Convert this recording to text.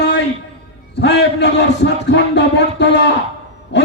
Sahebnagar, সাতখণ্ড, Battala.